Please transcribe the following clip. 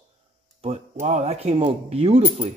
But wow, that came out beautifully.